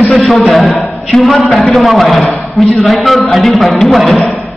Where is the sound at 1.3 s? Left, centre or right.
Centre.